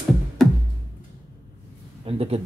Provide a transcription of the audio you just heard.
عندك.